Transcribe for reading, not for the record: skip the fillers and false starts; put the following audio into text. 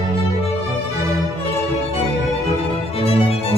(no speech)